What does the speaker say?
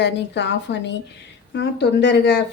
అని, కాఫ్ అని, తొందరగా.